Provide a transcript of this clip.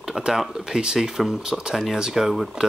I doubt a PC from sort of 10 years ago would